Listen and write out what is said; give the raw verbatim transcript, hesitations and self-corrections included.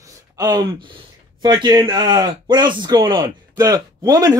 Um, fucking, uh, what else is going on? The woman who